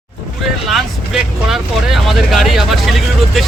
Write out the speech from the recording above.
দুপুরে lunch break করার পরে আমাদের গাড়ি আবার শিলিগুড়ির উদ্দেশ্যে।